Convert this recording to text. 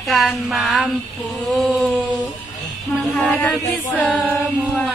Kan mampu menghadapi semua.